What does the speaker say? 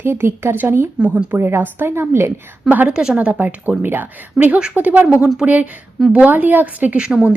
ধিক্কার জানিয়ে মোহনপুরের রাস্তায় নামলেন ভারতীয় জনতা পার্টি কর্মীরা। বৃহস্পতিবার মোহনপুরের বোয়ালিয়া শ্রীকৃষ্ণ মন্দির।